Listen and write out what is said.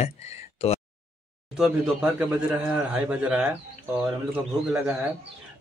तो अभी दोपहर का बज रहा है, 2:30 बज रहा है और हम लोग को भूख लगा है।